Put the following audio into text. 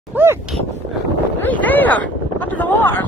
Look! Right there! Under the water.